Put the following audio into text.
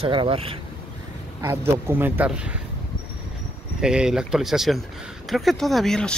A grabar, a documentar la actualización. Creo que todavía los